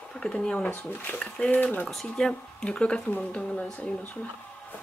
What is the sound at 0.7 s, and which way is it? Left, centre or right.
Speech, left.